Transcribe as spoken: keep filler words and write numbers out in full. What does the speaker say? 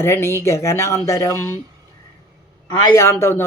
ധരണി ഗഗനാന്തരം. ആയാന്തം എന്ന്.